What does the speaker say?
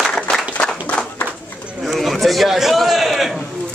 Hey guys.